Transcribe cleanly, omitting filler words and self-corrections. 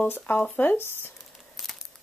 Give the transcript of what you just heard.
Alphas.